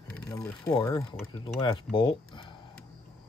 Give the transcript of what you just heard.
Number 4, which is the last bolt.